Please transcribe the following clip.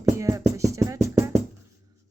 Piję przez ściereczkę.